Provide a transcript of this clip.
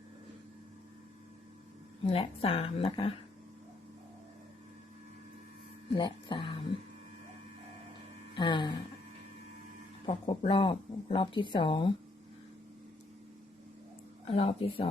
และ3นะคะ และ3พอครบรอบที่2รอบที่